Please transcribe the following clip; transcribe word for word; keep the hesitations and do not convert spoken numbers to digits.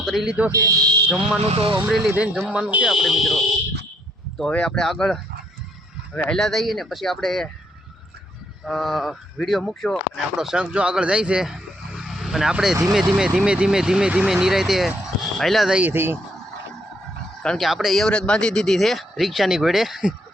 કરી લીધો છે. જમવાનું તો અમરેલી જઈને જમવાનું છે આપણે મિત્રો. તો હવે આપણે આગળ હવે હાલ્યા જઈએ ને પછી આપણે વિડીયો મૂકશો. અને આપણો સંઘ જો આગળ જાય છે અને આપણે ધીમે ધીમે ધીમે ધીમે ધીમે ધીમે નિરાંતે હાલ્યા જઈએ છીએ, કારણ કે આપણે એવરેજ બાંધી દીધી છે રિક્ષાની ઘોડે.